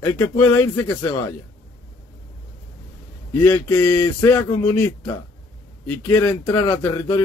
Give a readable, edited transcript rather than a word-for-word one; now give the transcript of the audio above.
El que pueda irse, que se vaya. Y el que sea comunista y quiera entrar a territorio